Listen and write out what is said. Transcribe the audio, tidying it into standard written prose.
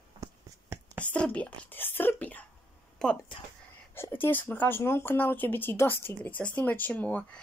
Srbija, brate, Srbija. Pobeda. Htio sam da kažem, na ovom kanalu će biti dosta igrica. Snimat ćemo.